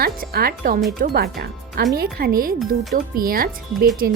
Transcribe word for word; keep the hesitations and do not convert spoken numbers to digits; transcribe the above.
আর tomato বাটা। আমি এখানে দুটো পেঁয়াজ বেটে।